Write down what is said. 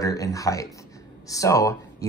In height. So you